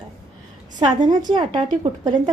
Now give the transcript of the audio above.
साधनाची अटाटी कुठपर्यंत?